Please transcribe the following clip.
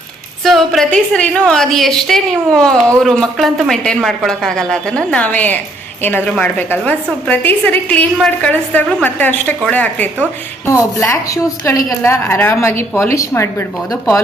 So ಪ್ರತಿ ಸರಿನೂ ಅದು ಎಷ್ಟೇ ನೀವು ಅವರು ಮಕ್ಕಳಂತೂ ಮೇಂಟೈನ್ ಮಾಡ್ಕೊಳಕ್ಕಾಗಲ್ಲ, ಅದನ್ನು ನಾವೇ ಏನಾದರೂ ಮಾಡಬೇಕಲ್ವ. ಸೊ ಪ್ರತಿ ಸರಿ ಕ್ಲೀನ್ ಮಾಡಿ ಕಳಿಸ್ದಾಗ್ಲೂ ಮತ್ತೆ ಅಷ್ಟೇ ಕೊಳೆ ಆಗ್ತಿತ್ತು. ಬ್ಲ್ಯಾಕ್ ಶೂಸ್ಗಳಿಗೆಲ್ಲ ಆರಾಮಾಗಿ ಪಾಲಿಶ್ ಮಾಡಿಬಿಡ್ಬೋದು.